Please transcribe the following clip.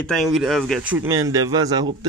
Time we us get Truth Man Devers. I hope to.